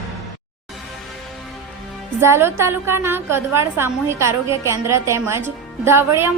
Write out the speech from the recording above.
ઝાલોદ તાલુકાના કદવાડ સામૂહિક આરોગ્ય કેન્દ્ર તેમજ ધાવડિયા.